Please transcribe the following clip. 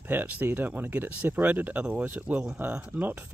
Pouch there, you don't want to get it separated, otherwise it will not